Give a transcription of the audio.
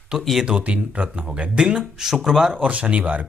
तो ये 2-3 रत्न हो गए। दिन शुक्रवार और शनिवार।